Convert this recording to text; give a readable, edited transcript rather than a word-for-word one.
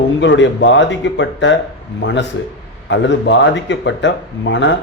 உங்களுடைய பாதிக்கப்பட்ட மனசு அல்லது பாதிக்கப்பட்ட மன